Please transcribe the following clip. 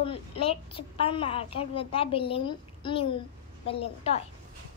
Make supermarket with the building new building toy.